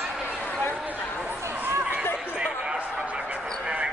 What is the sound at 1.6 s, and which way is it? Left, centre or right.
Chatter, right.